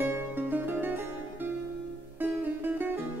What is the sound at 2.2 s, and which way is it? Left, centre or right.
Music, right.